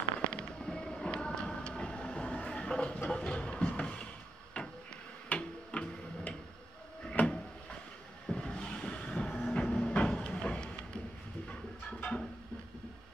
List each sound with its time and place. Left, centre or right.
0.2 s music: centre
4.6 s a sound: left
5.3 s tick-tock: centre
7.1 s drawer open or close: centre
8.3 s vehicle: centre
9.4 s a sound: centre